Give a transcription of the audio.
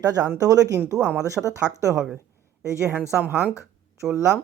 এটা জানতে হলে কিন্তু আমাদের সাথে থাকতে হবে। এই যে হ্যান্ডসাম হাঙ্ক, চললাম।